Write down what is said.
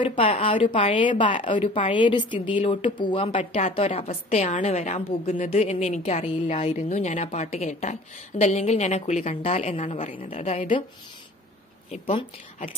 ആ ഒരു പഴയൊരു സ്ഥിതിയിലോട്ട് പോകാൻ പറ്റാത്ത ഒരവസ്ഥയാണ് വരാൻ പോകുന്നത് എന്ന് എനിക്കറിയില്ലായിരുന്നു ഞാൻ ആ പാട്ട് കേട്ടാൽ, അതല്ലെങ്കിൽ ഞാൻ ആ കുളി കണ്ടാൽ എന്നാണ് പറയുന്നത്. അതായത് ഇപ്പം